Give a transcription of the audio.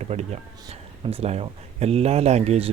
പഠിക്കാം. മനസ്സിലായോ? എല്ലാ ലാംഗ്വേജിലും.